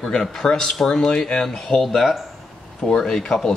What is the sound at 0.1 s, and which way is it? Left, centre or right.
Speech, centre.